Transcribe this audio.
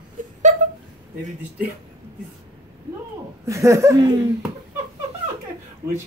Maybe this. No. Okay. Which